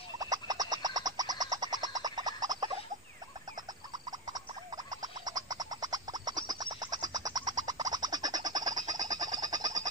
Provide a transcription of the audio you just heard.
(no speech)